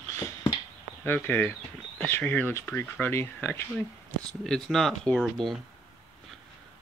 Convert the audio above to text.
Okay, this right here looks pretty cruddy. Actually, it's not horrible.